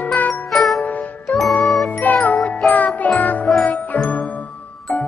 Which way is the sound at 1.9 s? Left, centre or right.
Left.